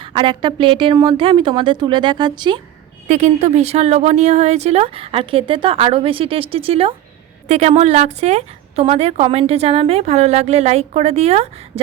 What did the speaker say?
আর একটা প্লেটের মধ্যে আমি তোমাদের তুলে দেখাচ্ছি। খেতে কিন্তু ভীষণ লোভনীয় হয়েছিল, আর খেতে তো আরও বেশি টেস্টি ছিল। খেতে কেমন লাগছে তোমাদের কমেন্টে জানাবে, ভালো লাগলে লাইক করে দিও।